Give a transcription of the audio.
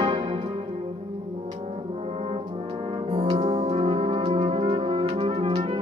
(no speech)